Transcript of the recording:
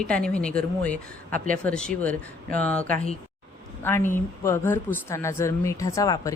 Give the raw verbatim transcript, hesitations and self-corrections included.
मीठ आणि व्हिनेगरमुळे आपल्या फरशीवर काही आणि घर पुसताना जर मिठाचा वापर.